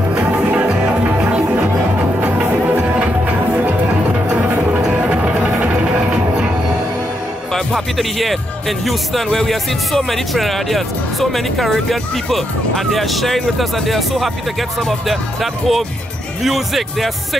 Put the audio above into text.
I'm happy to be here in Houston, where we have seen so many Trinidadians, so many Caribbean people, and they are sharing with us, and they are so happy to get some of that home music. They are singing.